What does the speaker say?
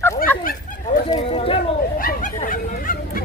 A ver si.